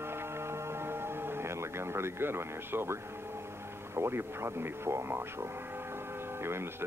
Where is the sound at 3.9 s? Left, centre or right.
Right.